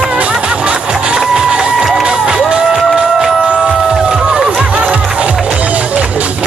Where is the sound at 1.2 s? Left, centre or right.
Centre.